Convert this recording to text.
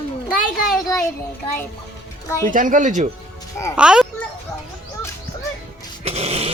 গাই গাই গাই রে গাই। তুই চান করলিছু? ଆଉ।